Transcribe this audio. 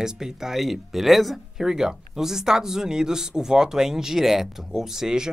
Respeitar aí, beleza? Here we go. Nos Estados Unidos, o voto é indireto, ou seja,